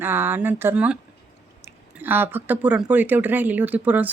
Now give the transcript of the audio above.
नंतर मग फक्त पुरणपोळी तेवढी राहिलेली होती. पुरण.